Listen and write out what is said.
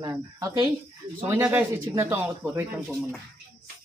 Okay? So unya guys, i-check na to ang output. Wait lang po muna.